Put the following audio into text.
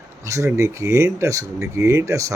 అసలు నీకేంటి, అసలు నీకేంటి?